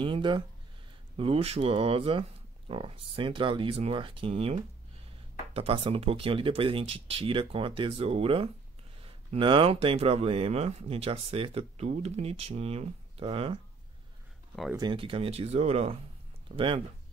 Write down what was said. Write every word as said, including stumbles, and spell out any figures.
Linda, luxuosa. Ó, centralizo no arquinho. Tá passando um pouquinho ali, depois a gente tira com a tesoura. Não tem problema, a gente acerta tudo bonitinho, tá? Ó, eu venho aqui com a minha tesoura, ó, tá vendo?